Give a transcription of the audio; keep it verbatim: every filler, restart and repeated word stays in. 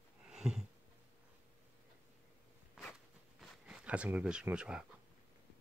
가슴 긁어주는 거 좋아하고.